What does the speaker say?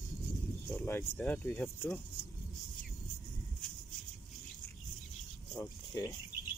So like that we have to, okay.